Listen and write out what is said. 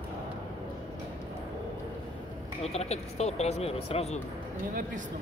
Вот ракетка стала по размеру и сразу... Не написано.